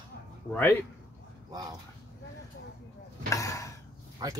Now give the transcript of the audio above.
Right? Wow. I